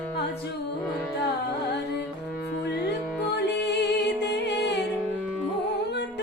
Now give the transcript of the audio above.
আজও তার ফুলকলিদের ঘুম।